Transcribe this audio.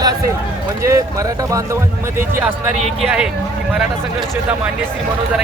असेल म्हणजे मराठा बांधवांमध्ये जी असणारी एकी आहे ती मराठा संघर्ष योद्धा मान्य श्री मनोज.